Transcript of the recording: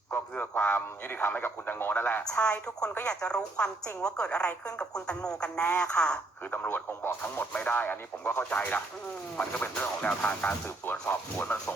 ก็เพื่อความยุติธรรมให้กับคุณแตงโมนั่นแหละ ใช่ทุกคนก็อยากจะรู้ความจริงว่าเกิดอะไรขึ้นกับคุณแตงโมกันแน่ค่ะ คือตำรวจคงบอกทั้งหมดไม่ได้ อันนี้ผมก็เข้าใจนะ มันก็เป็นเรื่องของแนวทางการสืบสวนสอบสวนมันส่ง